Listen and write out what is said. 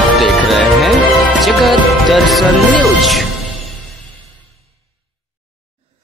देख रहे हैं जगत दर्शन न्यूज।